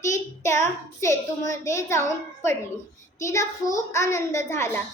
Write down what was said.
ती त्या सेतूमध्ये जाऊन पडली. तिला खूप आनंद झाला.